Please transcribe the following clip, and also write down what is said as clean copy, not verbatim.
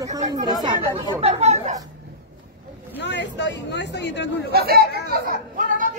Dejado ingresar. No estoy entrando a un lugar. O sea, ¿qué cosa? Uno no